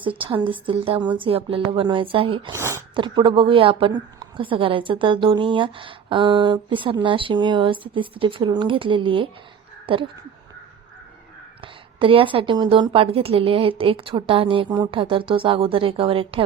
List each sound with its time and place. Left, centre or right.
0.2 s a woman's voice: right
9.8 s a sound: right
11.6 s a woman's voice: right